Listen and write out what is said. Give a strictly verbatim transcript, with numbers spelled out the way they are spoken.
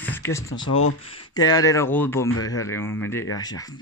Gæsten har sovet. Det er lidt af rodebombe her lige nu, men det er ja.